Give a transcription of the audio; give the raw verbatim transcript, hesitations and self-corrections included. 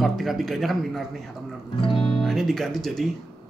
Chord tingkat tiganya kan minor nih atau minor dua. Nah, ini diganti jadi.